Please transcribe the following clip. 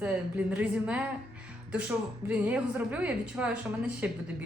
Це, блін, резюме. То що, блін, я його зроблю, я відчуваю, що в мене ще буде більше.